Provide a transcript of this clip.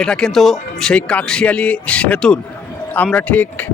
এটা কিন্তু সেই কাকশিয়ালী সেতুর আমরা ঠিক